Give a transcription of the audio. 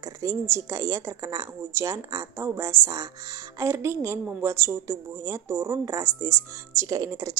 Kering jika ia terkena hujan atau basah. Air dingin membuat suhu tubuhnya turun drastis. Jika ini terjadi,